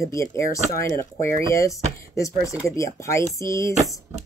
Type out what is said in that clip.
Could be an air sign, an Aquarius. This person could be a Pisces.